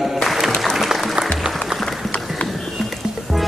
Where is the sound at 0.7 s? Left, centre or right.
Centre.